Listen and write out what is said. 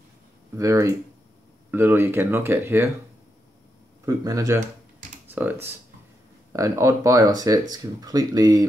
Very little you can look at here. Boot manager. So it's an odd BIOS here. It's completely